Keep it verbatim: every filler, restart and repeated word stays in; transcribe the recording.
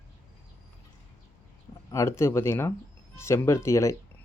அடுத்து பார்த்திங்கன்னா செம்பருத்தி இலை.